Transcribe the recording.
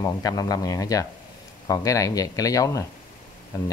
155 ngàn, thấy chưa? Còn cái này cũng vậy, cái lấy dấu này mình.